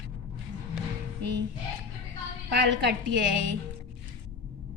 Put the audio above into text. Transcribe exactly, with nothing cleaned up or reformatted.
ही पालकाटी आहे.